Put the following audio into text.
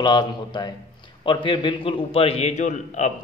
Plasm होता है। और फिर बिल्कुल ऊपर ये जो अब।